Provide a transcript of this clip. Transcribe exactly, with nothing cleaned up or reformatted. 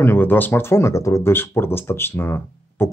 Сравниваю два смартфона, которые до сих пор достаточно.